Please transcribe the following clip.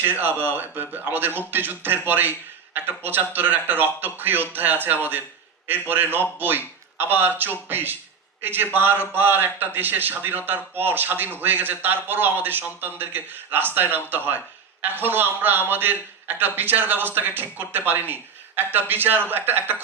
আমাদের মুক্তিযুদ্ধের পরেই একটা ৭৫-এর একটা রক্তক্ষয়ী অধ্যায় আছে আমাদের, এরপরে ৯০, আবার ২৪। এই যে বারবার একটা দেশের স্বাধীনতার পর স্বাধীন হয়ে গেছে, তারপরও আমাদের সন্তানদেরকে রাস্তায় নামতে হয়। এখনো আমরা আমাদের একটা বিচার ব্যবস্থাকে ঠিক করতে পারিনি, একটা বিচার, একটা।